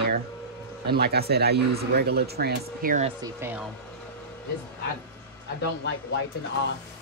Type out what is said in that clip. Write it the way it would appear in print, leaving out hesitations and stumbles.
There. And like I said, I use regular transparency film. I don't like wiping off.